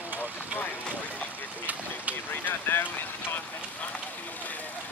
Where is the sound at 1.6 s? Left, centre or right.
Right.